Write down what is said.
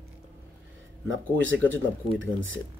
N ap kouri 58, n ap kouri 37.